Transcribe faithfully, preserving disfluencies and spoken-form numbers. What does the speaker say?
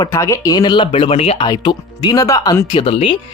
ಹಾಗೆ ಏನೆಲ್ಲ ಬೆಳವಣಿಗೆ ಆಯಿತು ದಿನದ ಅಂತ್ಯದಲ್ಲಿ.